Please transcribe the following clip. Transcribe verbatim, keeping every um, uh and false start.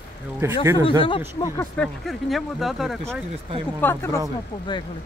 Peškire, Ja sam da. uzela mokre peškire i njemu dao da rekao, u kupatilo smo pobegli.